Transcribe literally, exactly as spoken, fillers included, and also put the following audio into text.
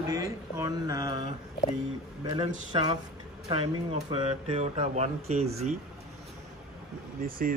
Today on uh, the balance shaft timing of a Toyota one K Z. This is